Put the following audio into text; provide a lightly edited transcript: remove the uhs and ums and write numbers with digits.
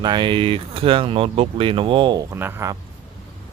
ในเครื่องโน้ตบุ๊ก Lenovo นะครับ